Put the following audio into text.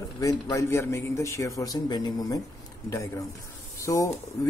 While we are making the shear force and bending moment diagram. So